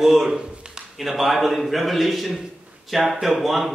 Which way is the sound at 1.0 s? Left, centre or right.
Centre.